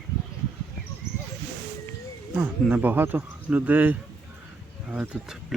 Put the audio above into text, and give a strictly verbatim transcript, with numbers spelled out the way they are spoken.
Ну, небагато людей, але тут.